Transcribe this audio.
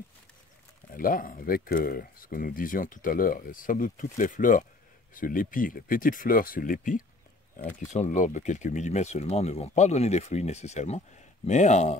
Là, avec ce que nous disions tout à l'heure, sans doute toutes les fleurs sur l'épi, les petites fleurs sur l'épi, hein, qui sont de l'ordre de quelques millimètres seulement, ne vont pas donner des fruits nécessairement, mais